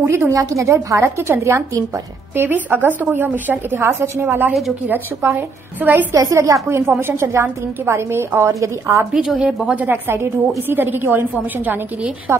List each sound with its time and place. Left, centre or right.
0.0 s a woman's voice: right
0.4 s a woman's voice: right
6.1 s a woman's voice: right
7.0 s a woman's voice: right
9.1 s a woman's voice: centre
9.8 s a woman's voice: right
12.3 s a woman's voice: right